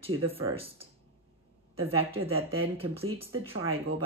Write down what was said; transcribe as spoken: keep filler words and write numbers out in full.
to the first. The vector that then completes the triangle by